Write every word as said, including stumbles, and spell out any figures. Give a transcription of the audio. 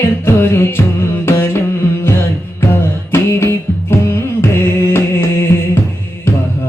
ചേർത്തൊരു ചുംബനം ഞാൻ കാത്തിരിപ്പുണ്ട്.